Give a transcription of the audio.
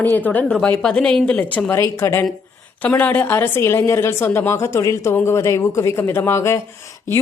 மானியத்துடன் ரூபாய் 15 லட்சம் வரை கடன். தமிழ்நாடு அரசு இளைஞர்கள் சொந்தமாக தொழில் துவங்குவதை ஊக்குவிக்கும் விதமாக.